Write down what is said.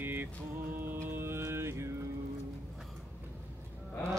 Before you.